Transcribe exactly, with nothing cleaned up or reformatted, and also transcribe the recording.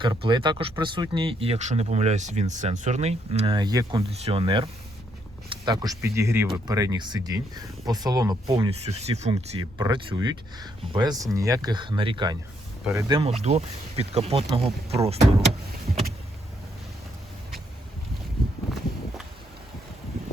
CarPlay також присутній, і, якщо не помиляюсь, він сенсорний. Е, Є кондиціонер, також підігріви передніх сидінь. По салону повністю всі функції працюють без ніяких нарікань. Перейдемо до підкапотного простору.